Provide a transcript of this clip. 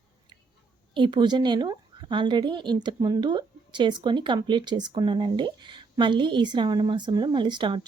ఈ పూజ నేను ఆల్రెడీ ఇంతకుముందు చేసుకొని కంప్లీట్ చేసుకున్నానండి. మళ్ళీ ఈ శ్రావణ మాసంలో మళ్ళీ స్టార్ట్.